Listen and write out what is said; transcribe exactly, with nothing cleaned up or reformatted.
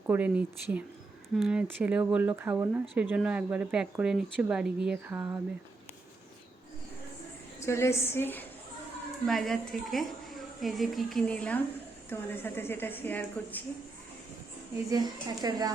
করে নিচ্ছি। ছেলেও বলল খাবো না, সেজন্য একবারে প্যাক করে নিচ্ছি, বাড়ি গিয়ে খাওয়া হবে। চলে এসেছি বাজার থেকে। এই যে কি কি নিলাম তোমাদের সাথে সেটা শেয়ার করছি। এই যে একটা।